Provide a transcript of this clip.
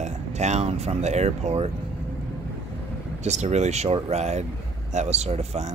Town from the airport. Just a really short ride. That was sort of fun.